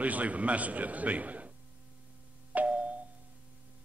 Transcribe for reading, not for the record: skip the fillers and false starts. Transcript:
Please leave a message at the beep.